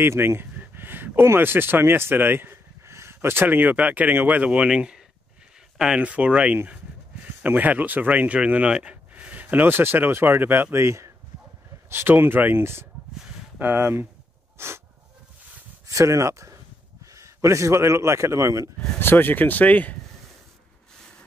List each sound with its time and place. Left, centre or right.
0.0 s speech: right
14.6 s snort: right
15.9 s a man's voice: right
18.9 s speech: left